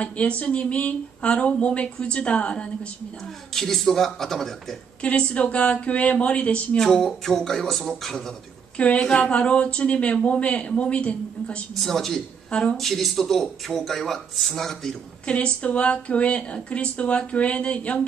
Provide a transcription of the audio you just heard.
예수님이 바로 몸의 구주다라는 것입니다. キリストが頭であって、 그리스도가 교회의 머리 되시며 教会はその体だということ。 교회가 바로 주님의 몸이 된 것입니다. すなわち、 바로 キリストと教会はつながっているもの。 그리스도와 교회는.